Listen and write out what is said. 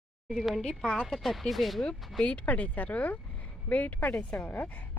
ఇదిగోండి పాత 30 బేరు బయట పడేశారు, బయట పడేసాము.